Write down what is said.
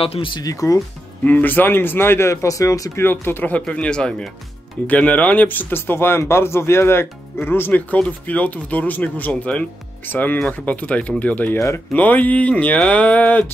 Na tym CD-ku. Zanim znajdę pasujący pilot, to trochę pewnie zajmie. Generalnie przetestowałem bardzo wiele różnych kodów pilotów do różnych urządzeń. Xiaomi ma chyba tutaj tą diodę IR. No i nie.